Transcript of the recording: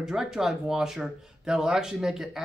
Direct drive washer that will actually make it